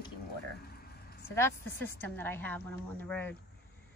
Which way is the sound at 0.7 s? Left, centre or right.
Left.